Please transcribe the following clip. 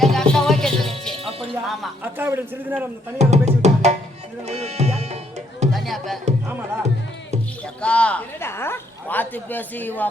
எங்க அக்கா ஓகே சொல்லிச்சு. அப்படியா? ஆமா. அக்காவிடம் சிறிது நேரம் தனியாக பேசி விட்டு தனியா ஆமாடா. அக்கா என்னடா? பார்த்து பேசி இவன்.